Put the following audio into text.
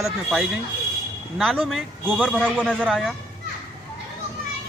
हालत में पाई गई। नालों में गोबर भरा हुआ नजर आया।